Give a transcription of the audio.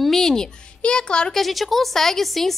Mini. E é claro que a gente consegue sim.